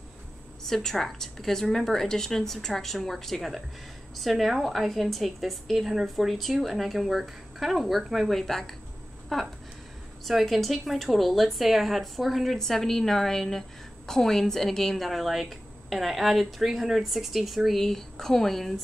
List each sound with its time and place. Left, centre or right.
0.7 s a woman's voice: centre